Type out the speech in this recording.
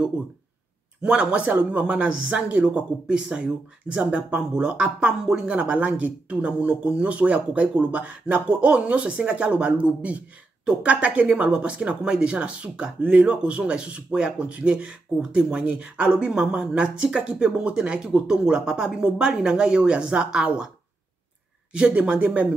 Oyo mwana mwasi alobi: "Mama, nazangi eloko ya kopesa yo, Nzambe apambola." Apamboli nga na balangue etu na monoko nyonso oyo akokaki koloba, oyo nyonso esengaki aloba, lobi. Tokataki nde maloba parce que nakomaki déjà na suka. Lelo akozonga lisusu mpo ya continue kotémoigner. Alobi: "Mama, natikaki mpe bongo te, nayaki kotongola papa." Abi: "Mobali na ngai ye oyo aza awa." J'ai demandé même.